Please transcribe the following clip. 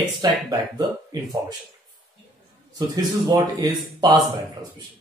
Extract back the information. So this is what is passband transmission.